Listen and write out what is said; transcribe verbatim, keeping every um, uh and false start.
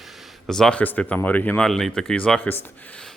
Захисти, там оригінальний такий захист.